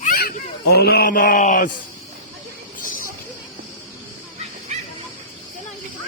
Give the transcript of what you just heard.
Olamaz.